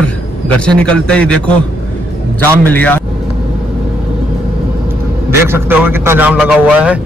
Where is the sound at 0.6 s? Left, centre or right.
Centre.